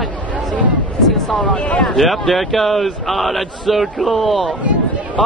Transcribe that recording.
See the solid rock. Yep, there it goes. Oh, that's so cool.